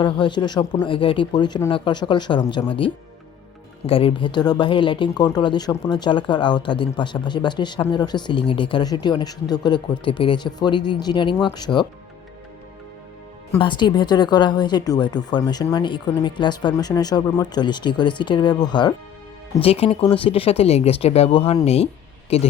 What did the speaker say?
করা হয়েছিল সম্পূর্ণ এই গাড়িটি পরিচালনা করা সকল সরঞ্জামাদি। গাড়ির ভেতর ও বাহিরে লাইটিং কন্ট্রোল আদি সম্পূর্ণ চালকের আওতাধীন। পাশাপাশি বাসটির সামনের অংশে সিলিংয়ের ডেকোরেশনটি অনেক সুন্দর করে করতে পেরেছে ফরিদ ইঞ্জিনিয়ারিং ওয়ার্কশপ। বাসটির ভেতরে করা হয়েছে 2x2 formation, মানে ইকোনমি ক্লাস ফরমেশনের সর্বমোট 40টি করে সিটের ব্যবহার, যেখানে কোনো সিটের সাথে লেগ রেস্টের ব্যবহার নেই। কিন্তু।